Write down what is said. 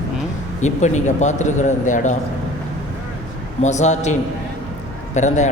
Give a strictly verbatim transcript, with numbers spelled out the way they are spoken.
இப்போ நீங்கள் பார்த்துருக்கிற இந்த இடம் மொசார்ட்டின் பிறந்த.